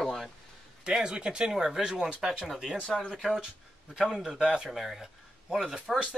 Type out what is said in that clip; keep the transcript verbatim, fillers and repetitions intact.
Line. Dan, as we continue our visual inspection of the inside of the coach, we come into the bathroom area. One of the first